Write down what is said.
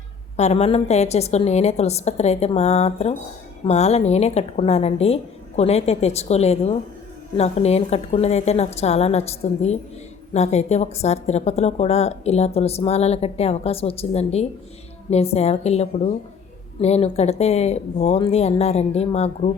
పరమాన్నం తయారు చేసుకొని నేనే తులసిపత్రి అయితే మాత్రం మాల నేనే కట్టుకున్నానండి. కొనైతే తెచ్చుకోలేదు. నాకు నేను కట్టుకున్నది అయితే నాకు చాలా నచ్చుతుంది. నాకైతే ఒకసారి తిరుపతిలో కూడా ఇలా తులసి మాలలు కట్టే అవకాశం వచ్చిందండి. నేను సేవకి వెళ్ళినప్పుడు నేను కడితే బాగుంది అన్నారండి మా గ్రూప్.